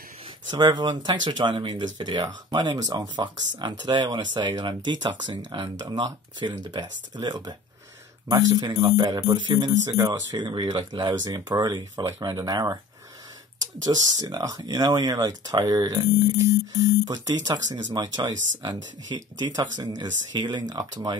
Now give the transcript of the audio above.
So everyone, thanks for joining me in this video. My name is Owen Fox, and today I want to say that I'm detoxing and I'm not feeling the best, a little bit. I'm actually feeling a lot better, but a few minutes ago I was feeling really like lousy and poorly for like around an hour. Just, you know when you're like tired and like, but detoxing is my choice, and detoxing is healing, optimizing.